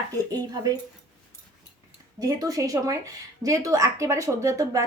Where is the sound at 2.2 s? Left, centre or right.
Right.